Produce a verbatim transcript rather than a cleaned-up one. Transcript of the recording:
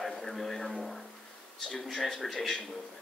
Five hundred million or more. Student transportation movement.